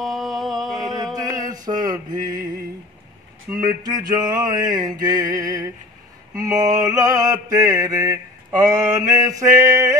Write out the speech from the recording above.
दर्द सभी मिट जाएंगे मौला तेरे आने से।